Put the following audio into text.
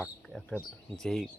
একটা যেই।